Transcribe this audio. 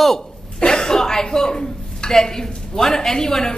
Therefore, I hope that if any one of